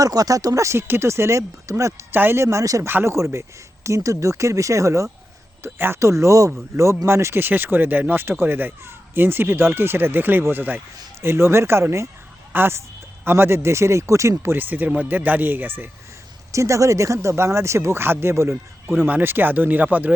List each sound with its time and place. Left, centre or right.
0.0 s speech: right
0.8 s speech: right
2.1 s speech: right
2.4 s speech: right
2.8 s speech: right
5.6 s speech: right
14.5 s speech: right
16.5 s speech: right
19.0 s speech: right